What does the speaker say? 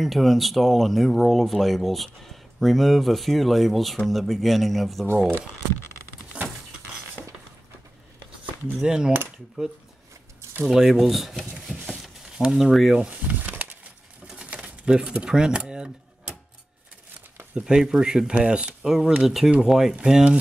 To install a new roll of labels, remove a few labels from the beginning of the roll. You then want to put the labels on the reel, lift the print head. The paper should pass over the two white pins.